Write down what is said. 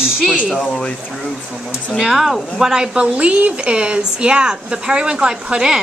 She pushed all the way through from one side. No, what I believe is, yeah, the periwinkle I put in.